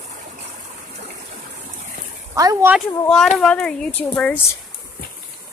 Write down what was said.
I watch a lot of other YouTubers.